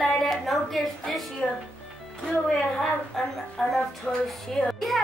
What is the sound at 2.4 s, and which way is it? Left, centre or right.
A woman's voice, centre.